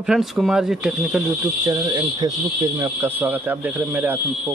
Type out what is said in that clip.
Friends, Kumar ji technical YouTube channel and Facebook page में आपका स्वागत है। आप देख रहे हैं मेरे हाथ में।